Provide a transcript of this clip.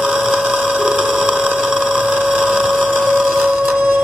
(no speech)